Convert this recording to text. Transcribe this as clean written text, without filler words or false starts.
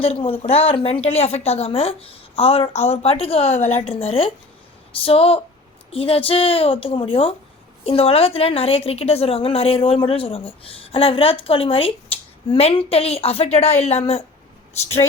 இருக்கும்போது கூட அவர் mentally affect ஆகாமல் அவர் அவர் பாட்டுக்கு விளையாட்டுருந்தார். ஸோ இதை வச்சு ஒத்துக்க முடியும். இந்த உலகத்தில் நிறைய கிரிக்கெட்டர்ஸ் வருவாங்க, நிறைய ரோல் மாடல்ஸ் வருவாங்க. ஆனால் விராட் கோலி மாதிரி மென்டலி அஃபெக்டடாக இல்லாமல்.